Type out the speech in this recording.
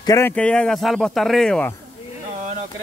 ¿Creen que llega salvo hasta arriba? No, no creo.